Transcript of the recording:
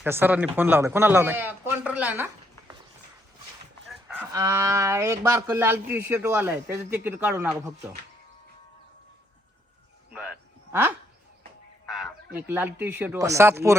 त्या सरांनी फोन लावलाय. कोणाला लावलाय? कॉन्ट्रोल आहे ना. एक बारक लाल टी शर्ट वाला आहे, त्याचं तिकीट काढू नका फक्त. हा, एक लाल टी शर्ट वाला. सात पोरं.